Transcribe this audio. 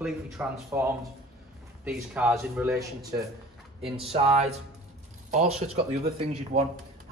Completely transformed these cars in relation to inside. Also, it's got the other things you'd want.